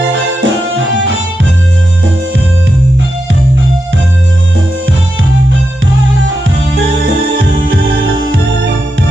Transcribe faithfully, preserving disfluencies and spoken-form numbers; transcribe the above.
(no speech)